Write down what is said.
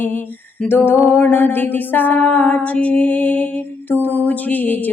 2 दिवसाची तुझी.